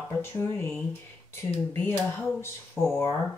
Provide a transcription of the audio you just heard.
Opportunity to be a host for